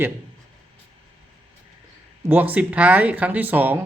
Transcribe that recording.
7 บวก 10 ท้ายครั้งที่